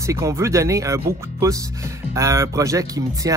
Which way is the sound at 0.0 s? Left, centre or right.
Centre.